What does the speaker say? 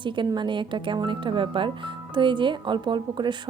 Chicken মানে একটা কেমন একটা ব্যাপার। তো এই যে অল্প অল্প করে।